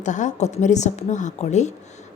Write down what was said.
ಕೊತ್ತಂಬರಿ ಸೊಪ್ಪನ್ನು ಹಾಕ್ಕೊಳ್ಳಿ.